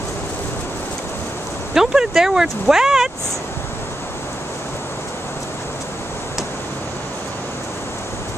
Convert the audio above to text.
Don't put it there where it's wet.